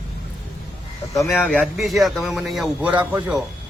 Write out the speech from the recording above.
તમે આ વ્યાજબી છે? આ તમે મને અહીંયા ઊભો રાખો છો.